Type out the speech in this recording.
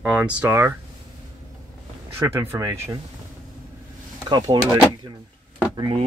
OnStar, trip information, cup holder that you can remove.